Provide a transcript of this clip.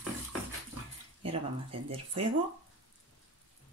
Y ahora vamos a encender fuego.